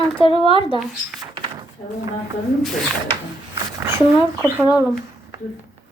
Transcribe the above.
Anahtarı var da. Tavuğun anahtarını mı koysaydın? Şunları koparalım. Dur.